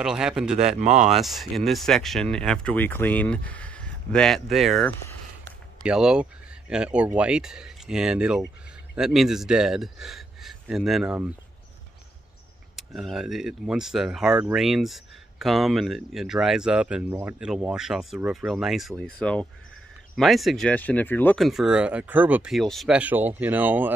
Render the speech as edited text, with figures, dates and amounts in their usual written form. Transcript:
What'll happen to that moss in this section after we clean that there, yellow or white, and that means it's dead. And then once the hard rains come and it dries up, and it'll wash off the roof real nicely. So my suggestion, if you're looking for a curb appeal special, you know,